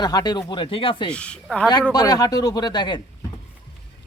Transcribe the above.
হাটের উপরে, ঠিক আছে? একবারে হাঁটুর উপরে। হাটের উপরে দেখেন।